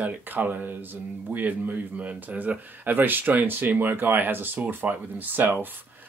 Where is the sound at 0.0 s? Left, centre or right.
Right.